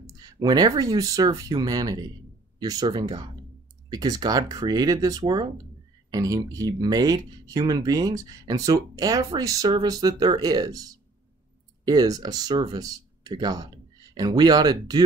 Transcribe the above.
Whenever you serve humanity, you're serving God, because God created this world and he made human beings. And so every service that there is, is a service to God. And we ought to do.